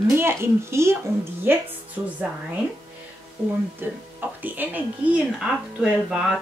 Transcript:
Mehr im Hier und Jetzt zu sein und auch die Energien aktuell.